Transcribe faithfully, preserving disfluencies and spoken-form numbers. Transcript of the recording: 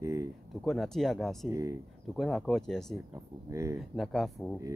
Tuko na tear gas, tuko na coaches na kafu.